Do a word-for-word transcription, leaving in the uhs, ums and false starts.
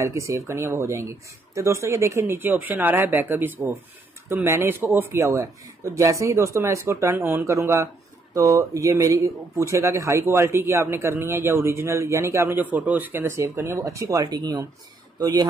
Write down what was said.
की सेव करनी है वो हो जाएंगी। तो दोस्तों ये देखिए नीचे ऑप्शन आ रहा है backup is of, तो मैंने इसको ऑफ किया हुआ है। तो जैसे ही दोस्तों मैं इसको टर्न ऑन करूँगा तो ये मेरी पूछेगा कि हाई क्वालिटी की आपने करनी है या ओरिजिनल, यानी कि आपने जो फोटो इसके अंदर सेव करनी है वो अच्छी क्वालिटी की हो। तो ये।